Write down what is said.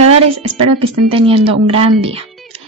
Espero que estén teniendo un gran día.